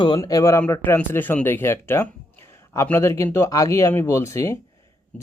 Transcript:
এবার আমরা ট্রান্সলেশন দেখি একটা। আপনাদের কিন্তু আগেই আমি বলছি।